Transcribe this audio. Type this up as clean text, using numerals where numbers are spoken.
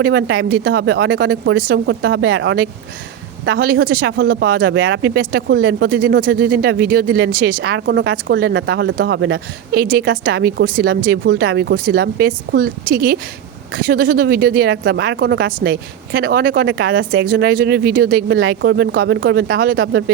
পরিমাণ টাইম দিতে হবে, অনেক অনেক পরিশ্রম করতে হবে, আর অনেক, তাহলেই হচ্ছে সাফল্য পাওয়া যাবে। আর আপনি পেজটা খুললেন, প্রতিদিন হচ্ছে 2-3টা ভিডিও দিলেন, শেষ, আর কোনো কাজ করলেন না, তাহলে তো হবে না। এই যে কাজটা আমি করছিলাম, যে ভুলটা আমি করছিলাম, পেজ খুল ঠিকই শুধু শুধু ভিডিও দিয়ে রাখতাম, আর কোনো কাজ নেই। এখানে অনেক অনেক কাজ আছে, একজন একজনের ভিডিও দেখবেন, লাইক করবেন, কমেন্ট করবেন, তাহলে তো আপনার।